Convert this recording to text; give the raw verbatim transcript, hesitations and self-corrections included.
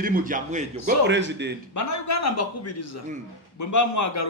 Mirimu gyammwe egyo gwe So, president. Bannayuganda mbakubiriza, Mm. bwe mba mwagala.